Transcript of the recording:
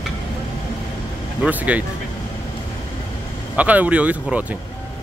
North Gate. 아까 우리 여기서 걸어왔지?